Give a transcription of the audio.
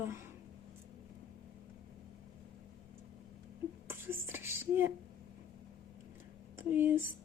Strasznie. To jest.